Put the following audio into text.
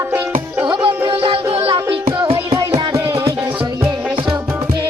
ও বন্ধু লাল গোলাপি কই রইলা রে, এসো এসো বুকে।